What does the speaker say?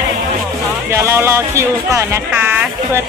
เดี๋ยวเรารอคิวก่อนนะคะ เพื่อ